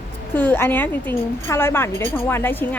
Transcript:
คืออันเนี้ยจริงๆ 500 บาทอยู่ได้ทั้งวันได้ชิ้นงาน